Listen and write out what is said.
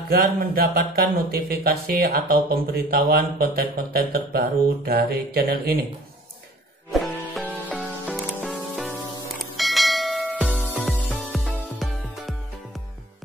Agar mendapatkan notifikasi atau pemberitahuan konten-konten terbaru dari channel ini.